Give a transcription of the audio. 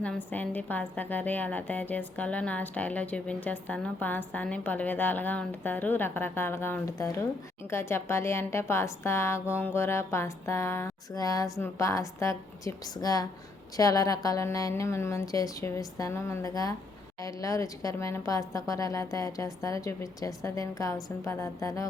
నమస్తే అండి. Pasta curry ఎలా తయారు చేసుకోవాలో నా స్టైల్లో చూపించేస్తాను. పాస్తాని పలు విధాలుగా వండుతారు, రకరకాలుగా వండుతారు. ఇంకా చెప్పాలి అంటే పాస్తా గోంగూర పాస్తా, పాస్తా చిప్స్గా చాలా రకాలు ఉన్నాయని ముందు ముందు చేసి చూపిస్తాను. ముందుగా స్టైల్లో రుచికరమైన పాస్తా కూర ఎలా తయారు చేస్తారో చూపించేస్తా. దీనికి కావాల్సిన పదార్థాలు.